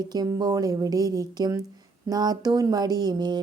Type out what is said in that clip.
ക്കുമ്പോൾ എവിടിരിക്കും? നാത്തൂൻ മടിമേൽ.